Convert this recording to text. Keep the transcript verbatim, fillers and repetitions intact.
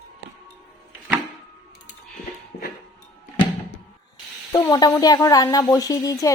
তো মোটামুটি এখন রান্না বসিয়ে দিয়েছি।